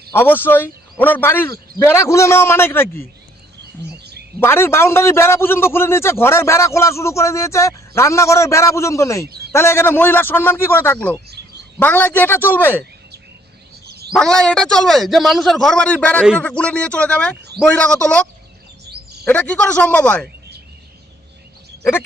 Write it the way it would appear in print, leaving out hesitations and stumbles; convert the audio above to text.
অবশ্যই ওনার বাড়ির বেড়া খুলে নেওয়া মানে কি? বাড়ির বাউন্ডারি বেড়া পর্যন্ত খুলে নিয়েছে, ঘরের বেড়া খোলা শুরু করে দিয়েছে, রান্নাঘরের বেড়া পর্যন্ত নেই। তাহলে এখানে মহিলার সম্মান কি করে থাকলো? বাংলায় কি এটা চলবে? বাংলায় এটা চলবে যে মানুষের ঘর বাড়ির বেড়া খুলে নিয়ে চলে যাবে বহিরাগত লোক? এটা কি করে সম্ভব হয়? এটা?